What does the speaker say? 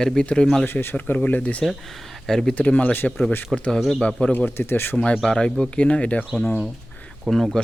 এর ভিতরেই মালয়েশিয়া সরকার বলে দিছে এর ভিতরে মালয়েশিয়া প্রবেশ করতে হবে, বা পরবর্তীতে সময় বাড়াইব কি না এটা এখনও কোনো।